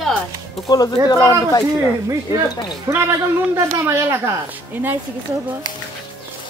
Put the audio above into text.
তো কলেজে গেলাম পাইছি। শোনা ভাই নুনদার জামাই এলাকার। এনাই চিকিৎসা হবো।